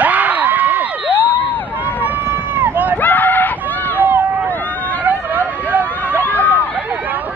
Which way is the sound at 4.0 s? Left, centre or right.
Right.